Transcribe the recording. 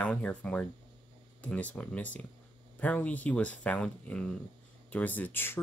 Down here from where Dennis went missing. Apparently he was found in, there was a tree.